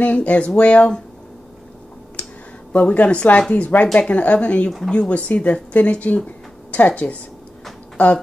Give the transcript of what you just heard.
As well. But we're going to slide these right back in the oven, and you will see the finishing touches of